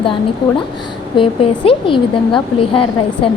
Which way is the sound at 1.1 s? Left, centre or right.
Left.